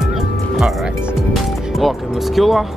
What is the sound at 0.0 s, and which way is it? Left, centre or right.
Music, centre.